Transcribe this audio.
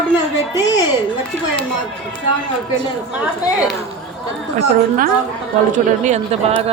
మీద పెట్టి మర్చిపోయాం మా శ్రావణి వాళ్ళ పెళ్ళైన సంవత్సరం. అక్కడ ఉన్న వాళ్ళు చూడండి ఎంత బాగా.